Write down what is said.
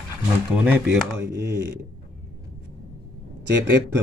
Mentune piro iki? CT.